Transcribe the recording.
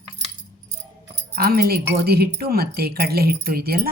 ಆಮೇಲೆ ಗೋಧಿ ಹಿಟ್ಟು ಮತ್ತು ಕಡಲೆ ಹಿಟ್ಟು ಇದೆಯಲ್ಲ.